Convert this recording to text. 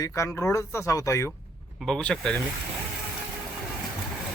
कारण रोडच तसा होता ह्यो. बघू शकता तुम्ही.